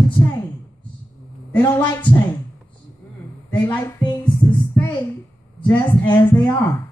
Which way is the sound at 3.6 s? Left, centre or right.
Centre.